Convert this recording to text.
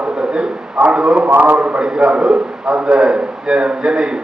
திட்டத்தில் ஆண்டுதோறும் மாணவர்கள் படிக்கிறார்கள். அந்த என்னை.